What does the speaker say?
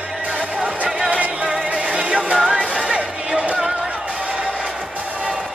Baby, you're mine, baby, you're mine.